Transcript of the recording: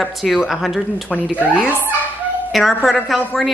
Up to 120 degrees. In our part of California.